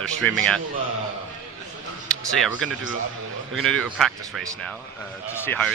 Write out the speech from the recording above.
They're streaming at. So yeah, we're gonna do a practice race now to see how.